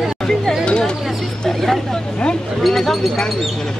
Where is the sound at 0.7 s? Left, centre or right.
Left.